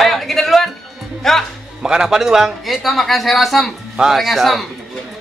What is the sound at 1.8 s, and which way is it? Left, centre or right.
Speech, centre.